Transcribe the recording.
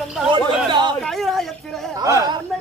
கைலாயத்திலே.